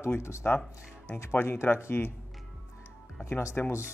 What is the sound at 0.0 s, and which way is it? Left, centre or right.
Speech, left.